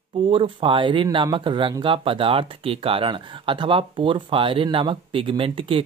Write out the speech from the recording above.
porphyrin नामक रंगा पदार्थ के कारण अथवा पोरफायरिन नामक पिगमेंट के